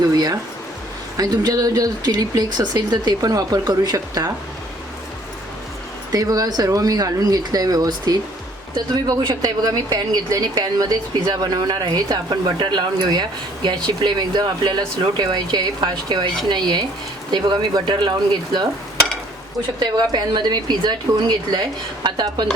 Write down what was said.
घेऊया आणि तुमच्याजवळ जर चिली फ्लेक्स असेल तर ते पण वापर करू शकता. ते बघा, सर्व मी घालून घेतलं आहे व्यवस्थित. तर तुम्ही बघू शकता, बघा, मी पॅन घेतलं आणि पॅनमध्येच पिझ्झा बनवणार आहे. तर आपण बटर लावून घेऊया. गॅसची फ्लेम एकदम आपल्याला स्लो ठेवायची आहे, फास्ट ठेवायची नाही आहे. ते बघा, मी बटर लावून घेतलं. बघू शकता, बघा, पॅनमध्ये मी पिझ्झा ठेवून घेतला आहे. आता आपण